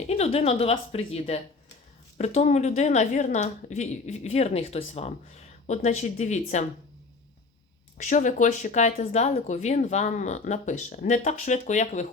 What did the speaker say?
І людина до вас приїде. Притому людина вірна, вірний хтось вам. От, значить, дивіться, якщо ви когось чекаєте здалеку, він вам напише. Не так швидко, як ви.